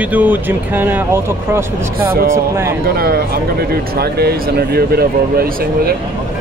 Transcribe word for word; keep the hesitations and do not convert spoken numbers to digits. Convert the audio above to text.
You do Gymkhana autocross with this car? So What's the plan? I'm gonna I'm gonna do track days and a little bit of road racing with it.